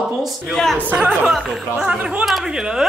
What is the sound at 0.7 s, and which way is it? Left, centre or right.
Speech, right.